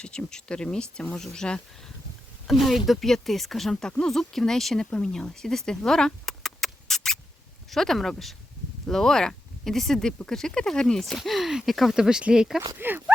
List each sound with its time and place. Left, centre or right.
0.0 s speech: centre
2.5 s speech: centre
4.9 s a sound: centre
7.7 s speech: centre
12.8 s speech: right